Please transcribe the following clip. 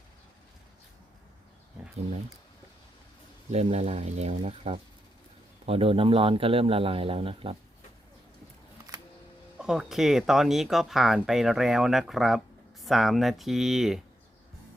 เห็นไหม เริ่มละลายแล้วนะครับ พอโดนน้ำร้อนก็เริ่มละลายแล้วนะครับ โอเค ตอนนี้ก็ผ่านไปแล้วนะครับ 3 นาที